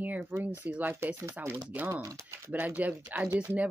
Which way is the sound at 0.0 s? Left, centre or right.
Right.